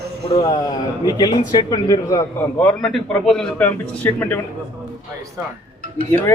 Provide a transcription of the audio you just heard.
ఇప్పుడు మీకు వెళ్ళిన స్టేట్మెంట్, మీరు గవర్నమెంట్కి ప్రపోజల్ పంపించిన స్టేట్మెంట్ ఇవ్వండి. ఇస్తామండి. 20.